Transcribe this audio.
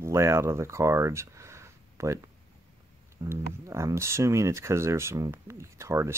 Layout of the cards, but I'm assuming it's because there's some, it's hard to